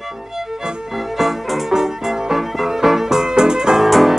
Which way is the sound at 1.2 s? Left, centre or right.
Centre.